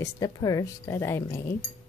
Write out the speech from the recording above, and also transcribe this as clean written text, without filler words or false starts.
Is the purse that I made.